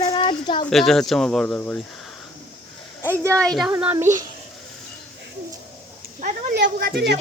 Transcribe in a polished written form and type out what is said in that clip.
এটা হচ্ছে আমার বড়দার বাড়ি। এই যে এটা হলো আমি। লেবু গাছে।